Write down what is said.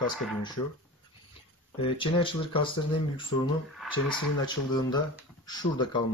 Kaska dönüşüyor. Çene açılır kasların en büyük sorunu çenesinin açıldığında şurada kalması.